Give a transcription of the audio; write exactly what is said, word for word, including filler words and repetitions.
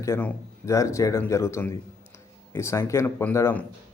సంఖ్యను జారీ చేయడం జరుగుతుంది. ఈ సంఖ్యను పొందడం.